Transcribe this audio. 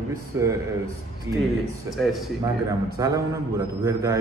სტილიც, წესი, მაგრამ ძალაუნებურად ვერ.